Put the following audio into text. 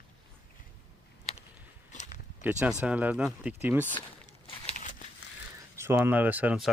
Geçen senelerden diktiğimiz soğanlar ve sarımsak.